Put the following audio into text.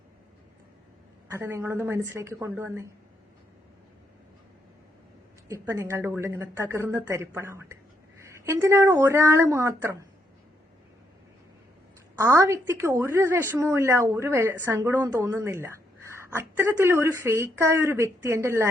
അത് നിങ്ങളൊന്ന് മനസ്സിലേക്ക് കൊണ്ടുവന്നേ. ഇപ്പൊ നിങ്ങളുടെ ഉള്ളിങ്ങനെ തകർന്ന് തരിപ്പണാവുണ്ട്. എന്തിനാണ് ഒരാൾ മാത്രം? ആ വ്യക്തിക്ക് ഒരു വിഷമവുമില്ല, ഒരു സങ്കടവും തോന്നുന്നില്ല. അത്തരത്തിലൊരു ഫേക്കായ ഒരു വ്യക്തി എന്റെ